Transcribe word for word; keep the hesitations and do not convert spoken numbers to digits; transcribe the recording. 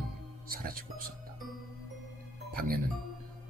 사라지고 없었다. 방에는.